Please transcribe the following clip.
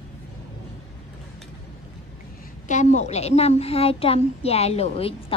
K105 200 dài lưỡi.